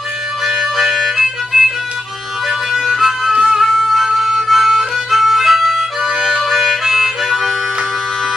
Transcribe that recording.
(no speech)